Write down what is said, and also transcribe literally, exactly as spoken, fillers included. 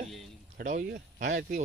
खड़ा हुई है। हाँ ऐसी।